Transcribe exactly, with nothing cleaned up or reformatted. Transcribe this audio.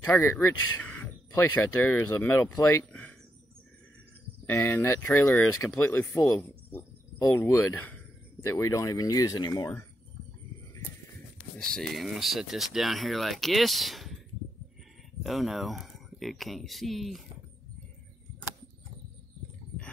Target rich place right there. There's a metal plate, and that trailer is completely full of old wood that we don't even use anymore. Let's see, I'm gonna set this down here like this. Oh no, it can't see.